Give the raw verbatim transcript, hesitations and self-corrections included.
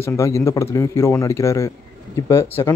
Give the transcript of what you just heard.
தான் இந்த படத்துலையும் ஹீரோவாக நடிக்கிறாரு. இப்போ செகண்ட்.